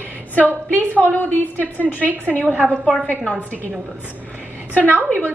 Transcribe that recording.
So please follow these tips and tricks and you will have a perfect non-sticky noodles. So now we will